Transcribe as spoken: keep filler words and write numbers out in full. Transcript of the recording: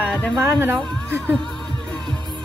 Den varme dag.